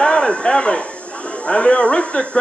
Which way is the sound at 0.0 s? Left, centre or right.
Centre.